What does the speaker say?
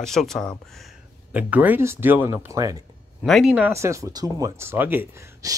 Showtime. The greatest deal on the planet. 99 cents for 2 months. So I get